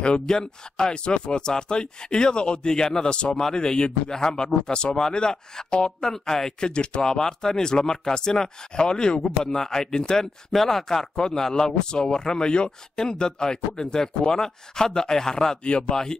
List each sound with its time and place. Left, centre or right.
0.0 s speech: left
6.7 s speech: left
10.5 s speech: centre